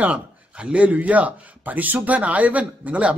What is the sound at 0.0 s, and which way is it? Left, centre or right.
A man's voice, right.